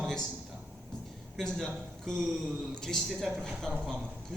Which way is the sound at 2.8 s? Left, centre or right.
Centre.